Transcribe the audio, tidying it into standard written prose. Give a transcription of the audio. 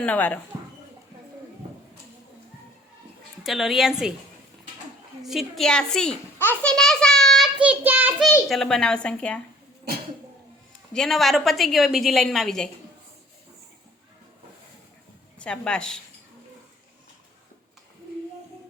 વારો. ચલો રિયાન્સી, 87. 80 ને 7 87. ચલો, બનાવો સંખ્યા. જેનો વારો પતી ગયો હોય બીજી લાઈનમાં આવી જાય. શાબાશ.